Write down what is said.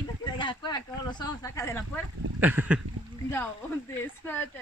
De la cueva, que los ojos saca de la puerta. No, ¿dónde está?